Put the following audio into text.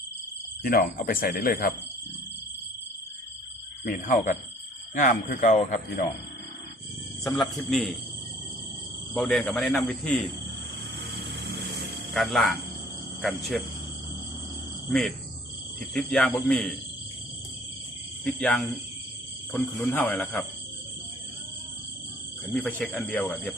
พี่น้องเอาไปใส่ได้เลยครับ มีดเฮาก็งามคือเก่าครับพี่น้อง สำหรับคลิปนี้ บ่าวแดนก็มาแนะนำวิธี การล้าง การเช็ด มีดที่ติดยางบักมี่ ติดยางผลขนุนเฮานี่แหละครับ คันมีไฟแช็กอันเดียวก็เรียบ